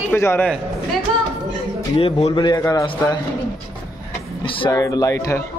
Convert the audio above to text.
पे जा रहा है। देखो ये भूल भुलैया का रास्ता है, इस साइड लाइट है।